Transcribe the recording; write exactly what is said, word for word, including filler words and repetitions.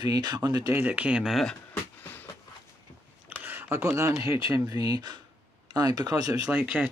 V on the day that came out. I got that in H M V, aye, because it was like uh,